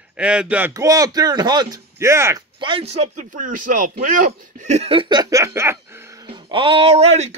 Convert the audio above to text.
And go out there and hunt. Yeah, find something for yourself, will you? All righty.